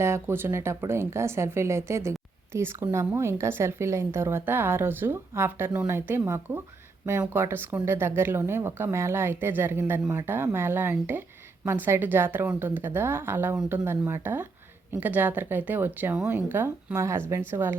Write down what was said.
ఇలా కూర్చునేటప్పుడు ఇంకా సెల్ఫీలు అయితే తీసుకున్నాము. ఇంకా సెల్ఫీలు అయిన తర్వాత ఆ రోజు ఆఫ్టర్నూన్ అయితే మాకు మేము క్వార్టర్స్కి ఉండే దగ్గరలోనే ఒక మేళా అయితే జరిగిందనమాట. మేళా అంటే మన సైడ్ జాతర ఉంటుంది కదా, అలా ఉంటుందన్నమాట. ఇంకా జాతరకు అయితే వచ్చాము. ఇంకా మా హస్బెండ్స్ వాళ్ళ.